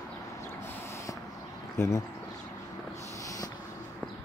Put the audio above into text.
You know?